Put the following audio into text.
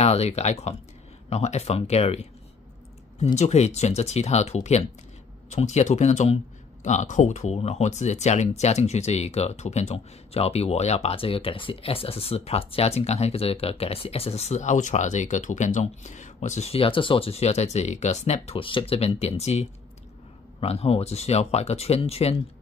的这个 icon，然后 Add from Gallery，你就可以选择其他的图片，从其他图片当中抠图，然后直接加进去这一个图片中。就好比我要把这个 Galaxy S24 Plus 加进刚才这个 Galaxy S24 Ultra 的这个图片中，这时候只需要在这一个 Snap to Shape 这边点击，然后我只需要画一个圈圈。